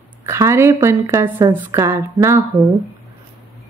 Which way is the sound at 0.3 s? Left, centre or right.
Centre.